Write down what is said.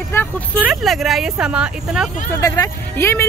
इतना खूबसूरत लग रहा है ये समा, इतना खूबसूरत लग रहा है। ये मेरी।